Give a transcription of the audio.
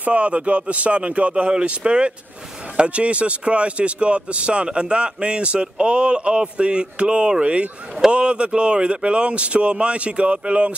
Father, God the Son, and God the Holy Spirit. And Jesus Christ is God the Son. And that means that all of the glory that belongs to Almighty God belongs